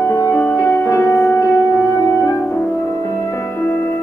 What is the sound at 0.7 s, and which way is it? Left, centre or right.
Music, left.